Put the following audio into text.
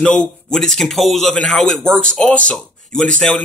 Know what it's composed of and how it works also. You understand what I'm